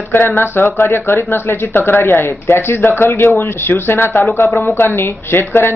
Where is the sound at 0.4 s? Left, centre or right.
Left.